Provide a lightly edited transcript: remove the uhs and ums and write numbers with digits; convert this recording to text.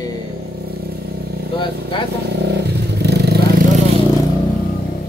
Toda su casa. Va solo.